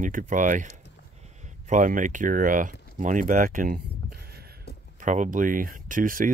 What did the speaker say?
You could probably make your money back in probably 2 seasons.